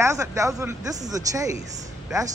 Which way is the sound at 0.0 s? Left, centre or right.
Centre.